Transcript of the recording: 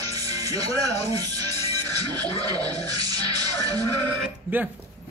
Je connais la route. Bien.